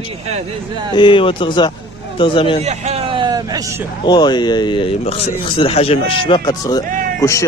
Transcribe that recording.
Iwa, teɣza, teɣza min. معشب. Way, ay, ay, texsed lḥaja mɛeccba, qa kulci.